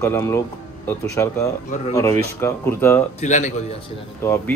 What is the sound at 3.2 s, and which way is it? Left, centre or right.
Speech, left.